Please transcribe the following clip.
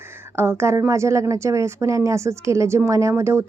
कारण माझ्या लग्नाच्या वेळेस पण यांनी असंच केलं, जे मण्यामध्ये होतं.